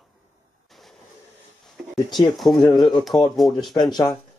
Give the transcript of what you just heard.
The tape comes in a little cardboard dispenser.